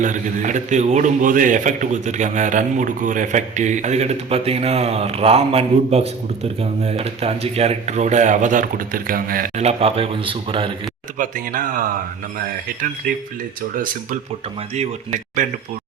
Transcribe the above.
இருக்குது. அடுத்து ஓடும்போது எஃபெக்ட் கொடுத்துருக்காங்க. ரன் மோடுக்கு ஒரு எஃபெக்ட். அதுக்கடுத்து பார்த்தீங்கன்னா ராமன் ரூட் பாக்ஸ் கொடுத்துருக்காங்க. அடுத்து 5 கேரக்டரோட அவதார் கொடுத்துருக்காங்க. இதெல்லாம் பார்க்கவே கொஞ்சம் சூப்பராக இருக்குது. அடுத்து பார்த்தீங்கன்னா நம்ம ஹிட்டன் ரீஃப் வில்லேஜோட சிம்பிள் போட்ட மாதிரி ஒரு நெக் பேண்ட்.